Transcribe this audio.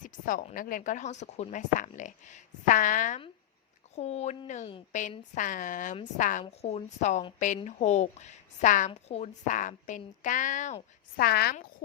12 นักเรียนก็ท่องสูตรคูณแม่3เลย 3 คูณ 1 เป็น 3 3 คูณ 2 เป็น 6 3 คูณ 3 เป็น 9 3